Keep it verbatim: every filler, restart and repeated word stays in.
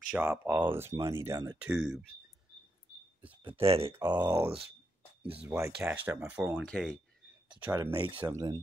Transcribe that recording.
shop all this money down the tubes. It's pathetic. All this, this is why I cashed out my four oh one k to try to make something.